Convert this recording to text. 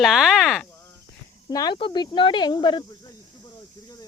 ಅಲ್ಲ, ನಾಲ್ಕು ಬಿಟ್ಟು ನೋಡಿ ಹೆಂಗ್ ಬರುತ್ತೆ.